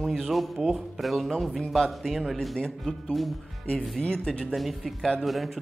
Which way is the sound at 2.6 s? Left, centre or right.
Centre.